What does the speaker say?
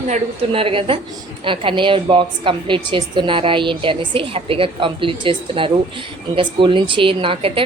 అడుగుతున్నారు కదా, Kannayya box complete చేస్తున్నారా ఏంటి అనేసి. హ్యాపీగా కంప్లీట్ చేస్తున్నారు. ఇంకా స్కూల్ నుంచి నాకైతే.